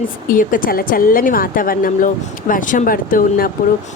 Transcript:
ఈ యొక్క చల్ల చల్లని వాతావరణంలో వర్షం పడుతూ ఉన్నప్పుడు.